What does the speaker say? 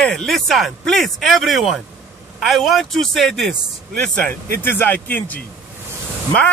Listen, please, everyone. I want to say this. Listen, it is Akinji. My